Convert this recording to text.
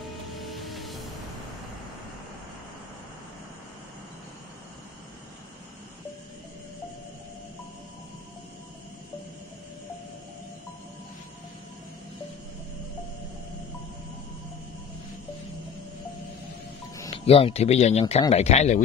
Rồi thì bây giờ Nhân Kháng đại khái là.